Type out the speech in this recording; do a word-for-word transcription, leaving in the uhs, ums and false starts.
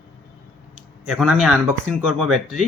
এখন আমি আনবক্সিং করব ব্যাটারি।